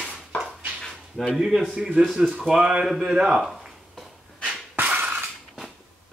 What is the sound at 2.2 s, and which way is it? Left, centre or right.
Speech, centre.